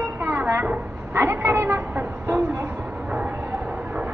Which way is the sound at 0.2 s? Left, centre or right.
Right.